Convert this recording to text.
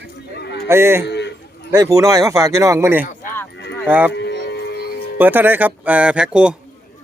ไอ้ ได้ผู้น้อยมาฝากพี่น้องมื้อนี้ ครับ เปิดเท่าไหรครับแพ็คคู่